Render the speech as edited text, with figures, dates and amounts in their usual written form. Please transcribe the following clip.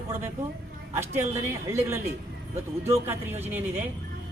ಕೊಡಬೇಕು. ಅಷ್ಟೇ ಅಲ್ಲದೆ ಹಳ್ಳಿಗಳಲ್ಲಿ ಇವತ್ತು ಉದ್ಯೋಗ ಖಾತ್ರಿ ಯೋಜನೆ ಏನಿದೆ.